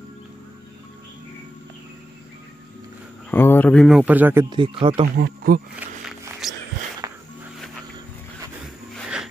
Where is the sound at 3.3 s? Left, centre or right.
Centre; by 5.1 s right.